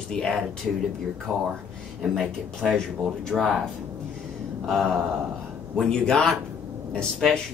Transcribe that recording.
The attitude of your car and make it pleasurable to drive. When you got, especially